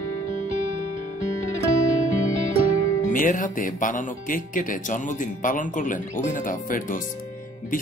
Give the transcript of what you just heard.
মেয়ের হাতে বানানো কেক কেটে জন্মদিন পালন করলেন অভিনেতা ফেরদৌস।